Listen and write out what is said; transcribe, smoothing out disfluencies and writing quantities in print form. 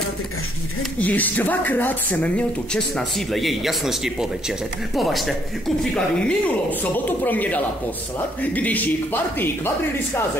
Každý den? Již dvakrát jsem měl tu čest na sídle její jasnosti povečeřet. Považte, ku příkladu minulou sobotu pro mě dala poslat, když jí k partii kvadrily scházel.